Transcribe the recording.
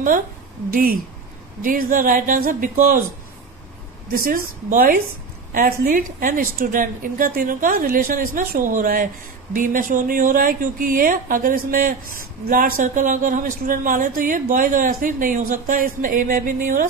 Number D. D is the right answer because this is boys, athlete and student. इनका तीनों का relation इसमें show हो रहा है। बी में शो नहीं हो रहा है क्योंकि ये अगर इसमें लार्ज सर्कल अगर हम स्टूडेंट मान लें तो ये बॉयज और एथलीट नहीं हो सकता। इसमें ए में भी नहीं हो रहा।